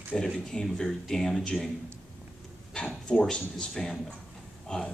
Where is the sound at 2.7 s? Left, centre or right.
Centre.